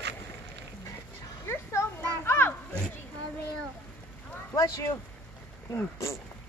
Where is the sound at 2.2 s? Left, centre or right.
Left.